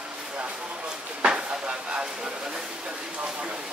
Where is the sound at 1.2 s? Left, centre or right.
Right.